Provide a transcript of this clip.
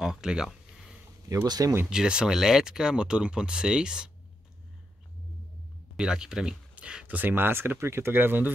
Ó, que legal. Eu gostei muito. Direção elétrica, motor 1.6. Vou virar aqui pra mim. Tô sem máscara porque eu tô gravando.